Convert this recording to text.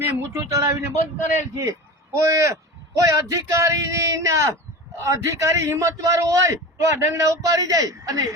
મેં મૂછું ચડાવીને બંધ કરેલ છે. કોઈ અધિકારી હિંમતવાળો હોય તો આ ડંગડા ઉપાડી જાય અને.